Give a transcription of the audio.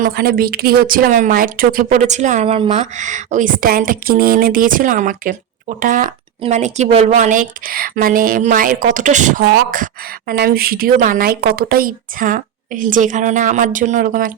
ওখানে বিক্রি হচ্ছিলো, আমার মায়ের চোখে পড়েছিল, আর আমার মা ওই স্ট্যান্ডটা কিনে এনে দিয়েছিল আমাকে। ওটা মানে কি বলবো, অনেক মানে মায়ের কতটা শখ, মানে আমি ভিডিও বানাই, কতটা ইচ্ছা, যে কারণে আমার জন্য ওরকম একটা।